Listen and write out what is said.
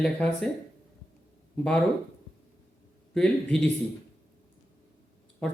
লেখা আছে 12 12 VDC।